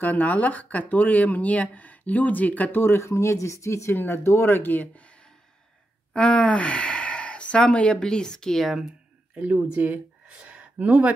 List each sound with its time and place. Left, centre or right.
0.0 s speech: left
2.8 s speech: left
3.9 s speech: left; by 8.6 s centre
8.7 s speech: centre
10.2 s a sound: centre